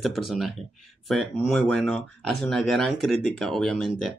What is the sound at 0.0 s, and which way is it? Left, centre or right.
Speech, centre.